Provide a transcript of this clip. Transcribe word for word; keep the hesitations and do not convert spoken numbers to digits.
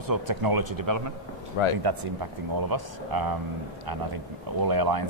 Also technology development. Right. I think that's impacting all of us. Um, and I think all airlines.